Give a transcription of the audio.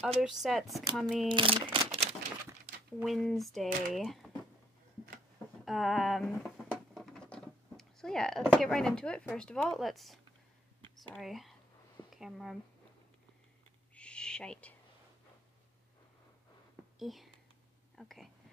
Other sets coming Wednesday. So yeah, let's get right into it. First of all, let's... Sorry, camera. Shite. Okay.